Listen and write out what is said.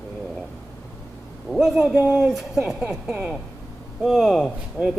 Yeah. What's up, guys? Oh, I